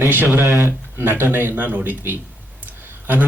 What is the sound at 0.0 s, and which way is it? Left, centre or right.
Speech, right.